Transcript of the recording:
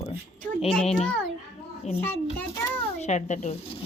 এই নে, এই নে, এই নে। Shut the door.